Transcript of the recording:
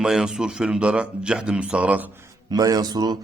Ma yansur fiil mudara cehd müstağrak. Ma yansuru.